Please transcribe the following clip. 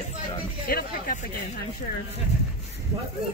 It'll pick up again, I'm sure.